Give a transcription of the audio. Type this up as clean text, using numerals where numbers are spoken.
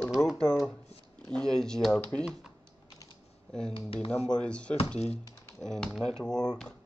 Router EIGRP, and the number is 50, and network.